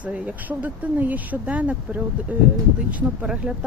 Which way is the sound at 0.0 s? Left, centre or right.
Centre.